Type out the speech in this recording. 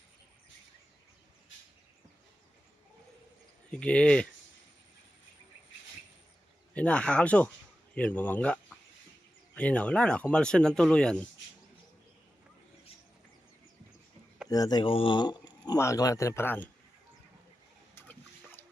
Sige. Ayun na, kakalso. Yun, bumangga. Ayun na, wala na. Kumalso ng tuluyan. Tignan natin kung magagawa natin ng paraan.